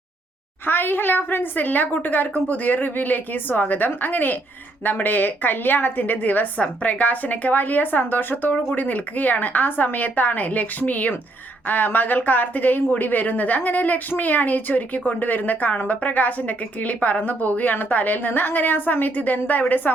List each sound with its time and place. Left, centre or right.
0.6 s a woman's voice: left